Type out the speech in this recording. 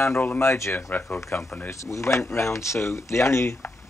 All the major record companies. We went round to the only